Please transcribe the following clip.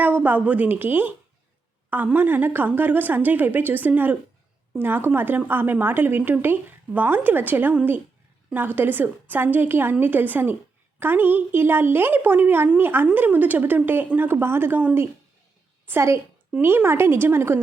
బాబు దీనికి? అమ్మ నాన్న కంగారుగా సంజయ్ వైపే చూస్తున్నారు. నాకు మాత్రం ఆమె మాటలు వింటుంటే వాంతి వచ్చేలా ఉంది. నాకు తెలుసు సంజయ్కి అన్నీ తెలుసని, కానీ ఇలా లేనిపోనివి అన్నీ అందరి ముందు చెబుతుంటే నాకు బాధగా ఉంది. సరే, నీ మాట నిజం అనుకుందాం.